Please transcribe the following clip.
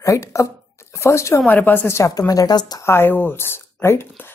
Right. अब first जो हमारे पास इस चैप्टर में that is thiols, right.